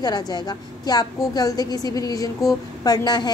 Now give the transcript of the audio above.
करा जाएगा कि आपको क्या बोलते हैं किसी भी रिलीजन को पढ़ना है।